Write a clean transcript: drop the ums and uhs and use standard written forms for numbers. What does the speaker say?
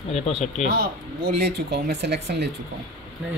रेपोसेट्री। हाँ, वो ले चुका हूँ मैं, सिलेक्शन ले चुका हूँ।